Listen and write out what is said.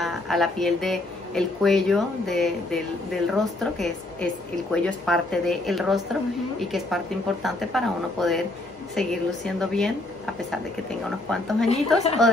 A la piel del cuello, del rostro, que el cuello es parte del rostro y que es parte importante para uno poder seguir luciendo bien a pesar de que tenga unos cuantos añitos.